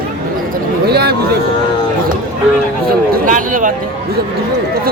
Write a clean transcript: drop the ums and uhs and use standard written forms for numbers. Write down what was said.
না নিলে বাদ দে।